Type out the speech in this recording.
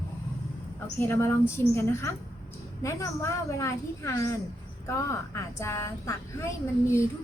โอเค เรามาลองชิมกันนะคะ แนะนำว่าเวลาที่ทานก็อาจจะตักให้มันมี